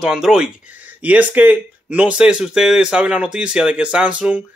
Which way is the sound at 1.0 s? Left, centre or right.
Right.